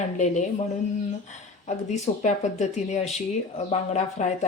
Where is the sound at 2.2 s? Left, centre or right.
Left.